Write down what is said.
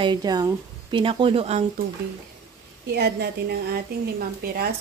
Tayo dyang pinakulo ang tubig. I-add natin ang ating 5 piraso.